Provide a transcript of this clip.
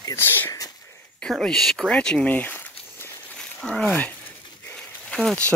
It's currently scratching me. All right. Let's